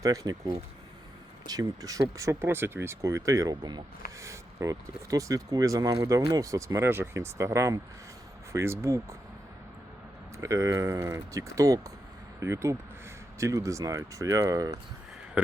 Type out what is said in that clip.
Техніку. Що просять військові, те й робимо. От. Хто слідкує за нами давно в соцмережах Instagram, Facebook, TikTok, YouTube, ті люди знають, що я